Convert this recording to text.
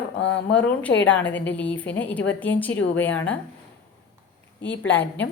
Maroon ഷെയ്ഡാണ് ഇതിന്റെ ലീഫിന്. 25 രൂപയാണ് ഈ പ്ലാന്റിനും.